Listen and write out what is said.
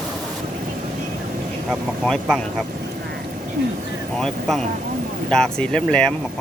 ครับ บักหอยปังครับ หอยปัง ดากสีแหลมๆ บักห